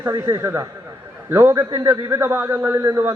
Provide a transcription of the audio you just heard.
സവിശേഷത ലോകത്തിന്റെ വിവിധ ഭാഗങ്ങളിൽ നിന്ന്.